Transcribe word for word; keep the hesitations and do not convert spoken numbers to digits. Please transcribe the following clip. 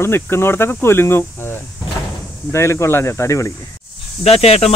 നമ്മൾ നിൽക്കുന്നിടത്തൊക്കെ കുലുങ്ങും. എന്തായാലും കൊള്ളാം ചേട്ടാ, അടിപൊളി. ഇതാ ചേട്ടൻ.